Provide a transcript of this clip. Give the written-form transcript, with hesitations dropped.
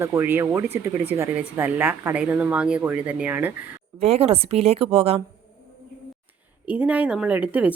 കോഴിയെ ഓടിച്ചിട്ട് പിടിച്ച് കറി വെച്ചതല്ല, കടയിൽ നിന്നും വാങ്ങിയ കോഴി തന്നെയാണ്. വേഗം റെസിപ്പിയിലേക്ക് പോകാം. ഇതിനായി നമ്മൾ എടുത്ത്.